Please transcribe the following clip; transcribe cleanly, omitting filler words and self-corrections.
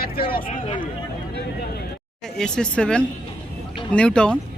SS7 New Town.